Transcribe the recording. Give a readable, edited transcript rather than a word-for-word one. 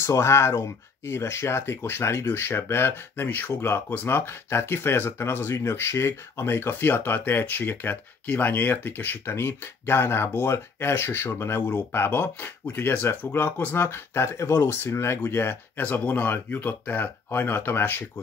23 éves játékosnál idősebbel nem is foglalkoznak, tehát kifejezetten az az ügynökség, amelyik a fiatal tehetségeket kívánja értékesíteni Ghánából, elsősorban Európába, úgyhogy ezzel foglalkoznak, tehát valószínűleg ugye ez a vonal jutott el Hajnal Tamásékhoz.